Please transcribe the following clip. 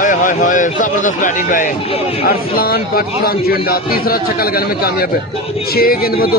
हाय हाय हाय, जबरदस्त बैटिंग है अरसलान पाकिस्तान चुंडा, तीसरा छक्का लगाने में कामयाब है। 6 गेंद में 2।